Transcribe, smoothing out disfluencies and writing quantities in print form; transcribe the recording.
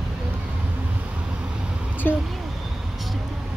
Two.